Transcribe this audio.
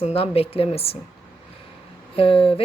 Beklemesin. Ve